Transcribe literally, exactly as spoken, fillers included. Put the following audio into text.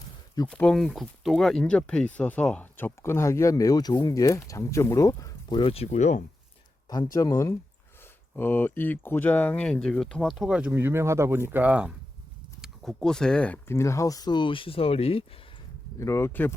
육 번 국도가 인접해 있어서 접근하기가 매우 좋은 게 장점으로 보여지고요. 단점은 어, 이 고장에 이제 그 토마토가 좀 유명하다 보니까 곳곳에 비닐하우스 시설이 이렇게.